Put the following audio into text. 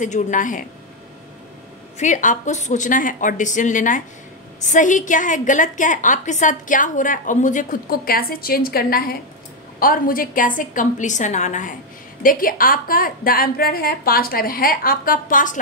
जुड़ना है। फिर आपको सोचना है और डिसीजन लेना है, सही क्या है, गलत क्या है, आपके साथ क्या हो रहा है और मुझे खुद को कैसे चेंज करना है और मुझे कैसे कंप्लीशन आना है। देखिए आपका the emperor है, पास्ट लाइफ है, आपका पास्ट।